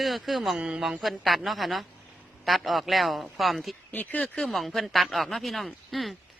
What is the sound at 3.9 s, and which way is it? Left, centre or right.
Speech, left.